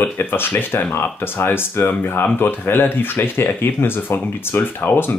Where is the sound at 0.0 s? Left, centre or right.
Left.